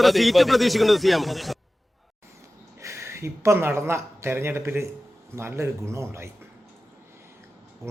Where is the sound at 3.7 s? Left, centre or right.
Right.